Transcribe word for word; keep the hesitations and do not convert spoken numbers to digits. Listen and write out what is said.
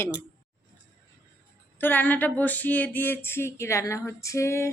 তো রান্নাটা বসিয়ে দিয়েছি, কি রান্না হচ্ছে?